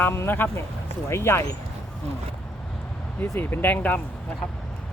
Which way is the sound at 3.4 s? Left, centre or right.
Left.